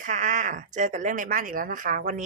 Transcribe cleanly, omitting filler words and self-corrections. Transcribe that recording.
ค่ะ เจอกันเรื่องในบ้านอีกแล้วนะคะ วันนี้